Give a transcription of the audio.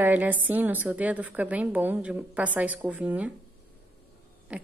Ele assim no seu dedo fica bem bom de passar a escovinha.